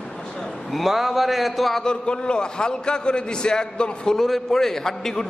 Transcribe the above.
মা আবার এত আদর করলো, হালকা করে দিছে, একদম ফ্লোরে পড়ে হাড্ডি গুড্ডি।